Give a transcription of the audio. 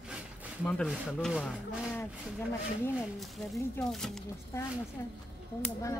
Mándale el saludo a... Se llama Quelín, el pueblillo donde está, no sé dónde van a.